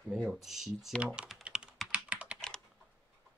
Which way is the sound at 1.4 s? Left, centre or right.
Centre.